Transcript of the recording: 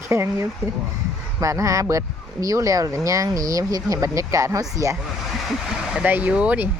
แข็งอยู่ บาดห่าเบิดวิวแล้วย่างหนี เฮ็ดให้บรรยากาศเฮาเสีย ก็ได้อยู่นี่